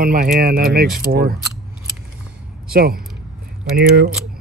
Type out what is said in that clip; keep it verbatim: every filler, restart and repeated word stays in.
In my hand, that makes four. four. So when you